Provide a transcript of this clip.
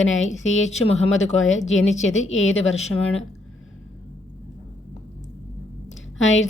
CH Muhammad Koya ജനിച്ചത് ഏത് വർഷമാണ്?